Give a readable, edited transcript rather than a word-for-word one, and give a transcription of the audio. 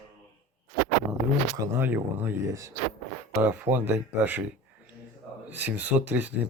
На другому каналі воно є. Марафон, день перший. 731.